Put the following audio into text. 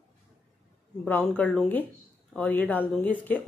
Brown कर लूँगी और ये डाल दूँगी इसके।